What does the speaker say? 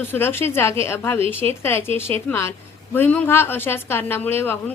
सुरक्षित जागेअभावी शेतकऱ्याचे शेतमाल, भुईमुग हा अशाच कारणामुळे वाहून.